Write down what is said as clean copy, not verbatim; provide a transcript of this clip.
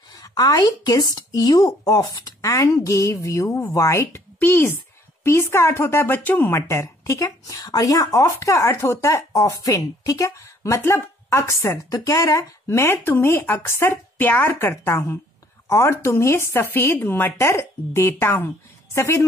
I kissed you oft and gave you white peas. Peas का अर्थ होता है बच्चों मटर, ठीक है, और यहाँ ऑफ्ट का अर्थ होता है ऑफन, ठीक है, मतलब अक्सर। तो कह रहा है मैं तुम्हें अक्सर प्यार करता हूं और तुम्हें सफेद मटर देता हूं। सफेद।